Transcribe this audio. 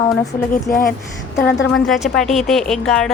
फुलं घेतली आहेत. त्यानंतर मंदिराच्या पाठी इथे एक गार्डन.